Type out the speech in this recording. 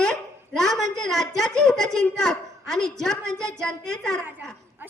रा म्हणजे राज्याचे हितचिंतक आणि ज म्हणजे जनतेचा राजा.